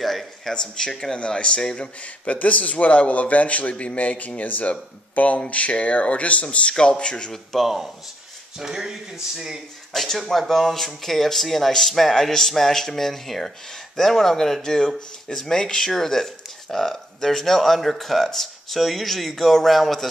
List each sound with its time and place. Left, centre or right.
0.0 s a sound: centre
0.5 s speech: left
1.1 s speech: left
1.8 s a man's voice: left
4.4 s a man's voice: left
6.7 s speech: left
7.6 s speech: centre
9.9 s speech: centre
14.6 s speech: left; by 20.1 s centre